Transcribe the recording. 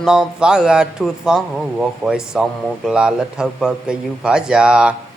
Nong tha ga thu thong wo khoi song mo kla la thau pa ka yu pha ja.